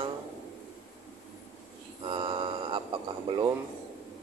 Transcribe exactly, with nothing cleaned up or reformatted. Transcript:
Uh, apakah belum?